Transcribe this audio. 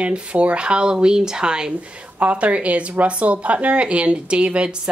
And for Halloween time. Author is Russell Putner and David